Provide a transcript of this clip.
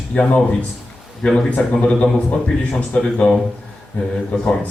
Janowic. W Janowicach numery domów od 54 do końca.